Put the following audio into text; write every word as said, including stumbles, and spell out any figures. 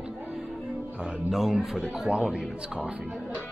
Uh, known for the quality of its coffee.